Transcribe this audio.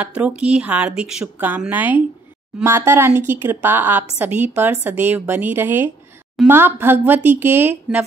नवरात्रों की हार्दिक शुभकामनाएं। माता रानी की कृपा आप सभी पर सदैव बनी रहे। माँ भगवती के।